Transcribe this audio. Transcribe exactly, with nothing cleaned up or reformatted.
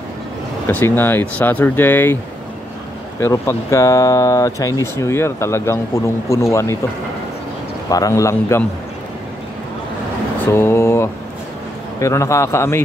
Kasi nga it's Saturday. Pero pagka Chinese New Year, talagang punong-punuan ito. Parang langgam. So, pero nakaka-amaze.